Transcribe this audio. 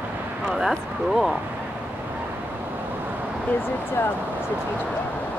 Oh, that's cool. Is it teachable?